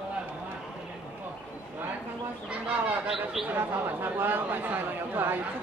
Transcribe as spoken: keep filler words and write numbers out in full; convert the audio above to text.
来，参观时间到了，大家去其他场馆参观，欢迎下一轮游客来。